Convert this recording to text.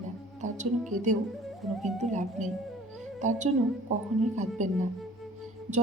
না, তার জন্য কেঁদেও কোনো কিন্তু লাভ নেই, তার জন্য কখনোই কাঁদবেন না।